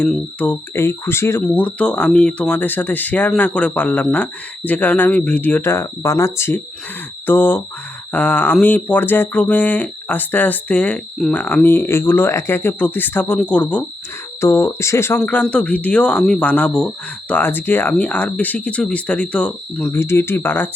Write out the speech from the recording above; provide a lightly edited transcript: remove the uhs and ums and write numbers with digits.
তো এই খুশির মুহূর্ত আমি তোমাদের সাথে শেয়ার না করে পারলাম না, যে কারণে আমি ভিডিওটা বানাচ্ছি। তো আমি পর্যায়ক্রমে আস্তে আস্তে আমি এগুলো একে একে প্রতিস্থাপন করব। তো সে সংক্রান্ত ভিডিও আমি বানাবো। তো আজকে আমি আর বেশি কিছু বিস্তারিত ভিডিওটি বাড়াচ্ছি।